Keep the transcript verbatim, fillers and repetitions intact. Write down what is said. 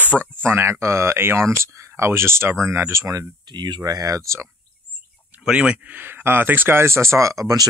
Front, front uh, A-arms. I was just stubborn and I just wanted to use what I had. So, but anyway, uh, thanks guys. I saw a bunch of